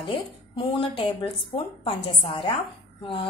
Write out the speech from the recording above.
3 table spoon പഞ്ചസാര.